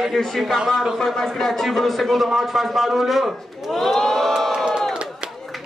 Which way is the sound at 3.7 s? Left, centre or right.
Centre.